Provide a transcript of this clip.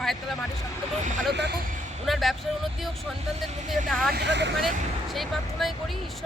পায়ের তলা মাটি শক্ত করুক, ভালো থাকুক, ওনার ব্যবসার উন্নতি হোক, সন্তানদের মুখে যাতে আহার জোটাতে পারে সেই প্রার্থনাই করি। ঈশ্বর।